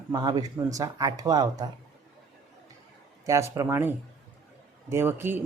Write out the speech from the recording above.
महाविष्णूंचा आठवा अवतार. त्याचप्रमाणे देवकी.